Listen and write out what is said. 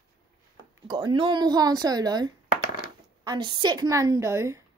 Got a normal Han Solo and a sick Mando.